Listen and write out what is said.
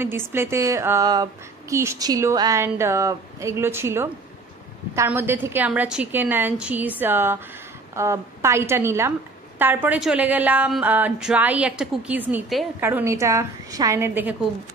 ডিসপ্লেতে কিশ ছিল অ্যান্ড এগুলো ছিল। তার মধ্যে থেকে আমরা chicken and cheese পাইটা নিলাম। তারপরে চলে গেলাম ড্রাই একটা কুকিজ নিতে, কারণ এটা শায়নের দেখে খুব।